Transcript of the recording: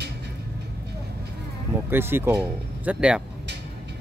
Một cây si cổ rất đẹp.